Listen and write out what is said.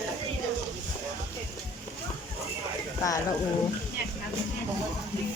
ป่าละอู